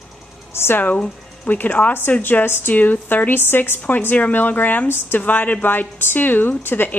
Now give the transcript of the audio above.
So we could also just do 36.0 milligrams divided by 2 to the